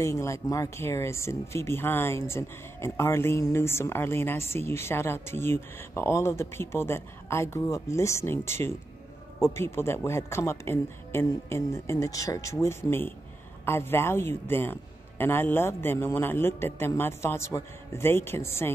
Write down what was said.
Like Mark Harris and Phoebe Hines and Arlene Newsom. Arlene, I see you. Shout out to you. But all of the people that I grew up listening to were people that had come up in the church with me. I valued them and I loved them. And when I looked at them, my thoughts were, they can sing.